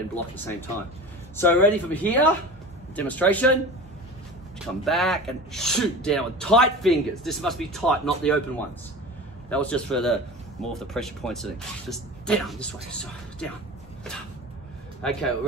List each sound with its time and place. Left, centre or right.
0.1 s speech: centre
4.8 s speech: centre
9.5 s speech: centre
15.0 s speech: centre